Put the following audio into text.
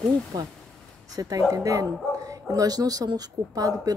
Culpa, você tá entendendo? E nós não somos culpados pelo